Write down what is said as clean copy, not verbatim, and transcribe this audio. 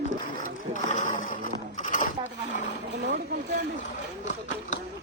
Load కలిసేయండి.